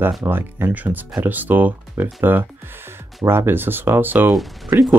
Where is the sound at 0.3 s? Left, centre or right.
Right.